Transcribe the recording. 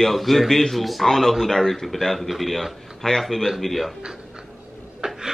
Yo, good visual. I don't know who directed, but that was a good video. How y'all feel about the video?